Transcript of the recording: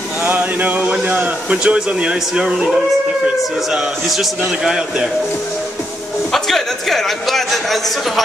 You know, when Joey's on the ice, you don't really notice the difference. He's just another guy out there. That's good. That's good. I'm glad that it's such a high.